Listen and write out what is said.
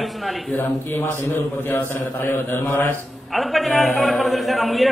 இதுல முக்கியமா செங்கல் உற்பத்தியாளர் சங்க தலைவர் தர்மராஜ். அதை பத்தி நான் கவலைப்படுறது சார். நம்ம.